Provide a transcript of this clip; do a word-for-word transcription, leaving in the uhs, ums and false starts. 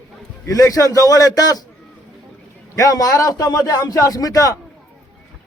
Election जवळ येताच या महाराष्ट्रामध्ये आमची अस्मिता.